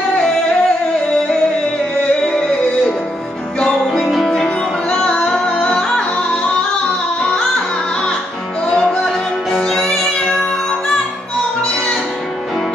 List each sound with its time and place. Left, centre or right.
0.1 s singing: centre
2.2 s music: centre
8.7 s music: centre